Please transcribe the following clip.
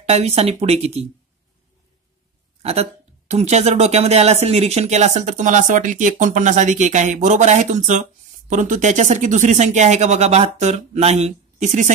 28 आणि पुढे किती? आता तुमच्या जर डोक्यामध्ये आला असेल, निरीक्षण केलं असेल तर तुम्हाला असं वाटेल की 49 अधिक 1 आहे, बरोबर आहे तुमचं, परंतु त्याच्यासारखी दुसरी संख्या आहे का बघा, 72 नाही. तिसरी.